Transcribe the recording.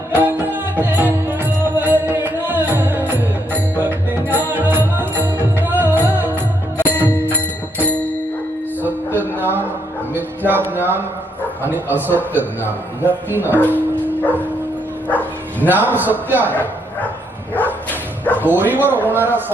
गगनाचे फळावरण भक्ती ज्ञानवंत. सत्य ज्ञान, मिथ्या ज्ञान आणि असत्य ज्ञान या तीन आहे. ज्ञान सत्य आहे. दोरीवर होणारा.